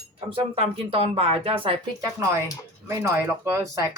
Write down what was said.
ทำส้มตำกินตอนบ่ายจะใส่พริกจักหน่อย ไม่หน่อยหรอกก็ใส่